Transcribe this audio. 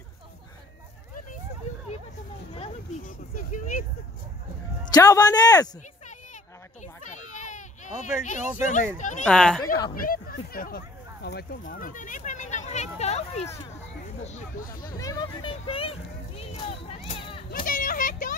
Eu nem subi o pipa também, não, bicho. Você viu isso? Tchau, Vanessa! Isso aí é... Ela vai tomar, cara. Olha o vermelho. Ah. Ela vai tomar, mano. Não deu nem pra mim dar um retão, bicho. Nem movimentei. Não dei nem um retão.